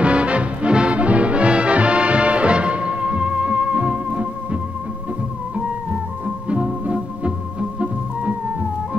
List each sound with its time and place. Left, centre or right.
0.0 s music: right
6.5 s music: right